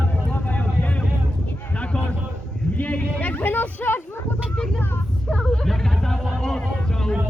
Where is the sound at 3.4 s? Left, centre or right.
Left.